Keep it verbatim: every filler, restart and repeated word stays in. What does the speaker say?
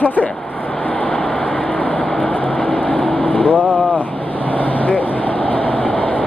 ません。うわー。で。